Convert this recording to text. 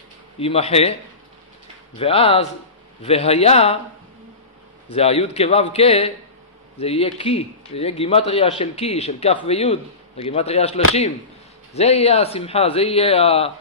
יימחה, ואז והיה, זה היוד כו' כ, זה יהיה כי, זה יהיה גימטריה של כי, של כ' וי', זה גימטריה 30. זה יהיה השמחה, זה יהיה.